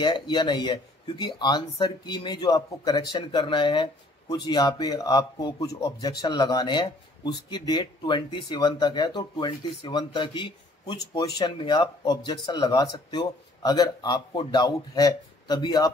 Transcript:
है या नहीं है, क्योंकि आंसर की में जो आपको करेक्शन करना है, कुछ यहाँ पे आपको कुछ ऑब्जेक्शन लगाने हैं, उसकी डेट 27 तक है। तो 27 तक ही कुछ क्वेश्चन में आप ऑब्जेक्शन लगा सकते हो। अगर आपको डाउट है तभी आप।